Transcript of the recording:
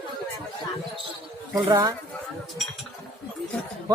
சொல்றா.